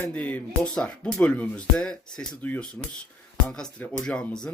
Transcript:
Efendim dostlar, bu bölümümüzde sesi duyuyorsunuz. Ankastre ocağımızın